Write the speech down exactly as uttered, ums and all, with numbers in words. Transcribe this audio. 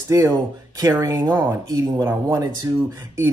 Still carrying on, eating what I wanted to, eating.